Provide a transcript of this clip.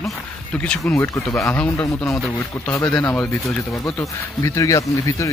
তো কিছুক্ষণ ওয়েট করতে হবে, আধা ঘন্টার মতন আমাদের ওয়েট করতে হবে, দেন আমরা ভিতরে যেতে পারবো। তো ভিতরে গিয়ে আপনাদের ভিতরে।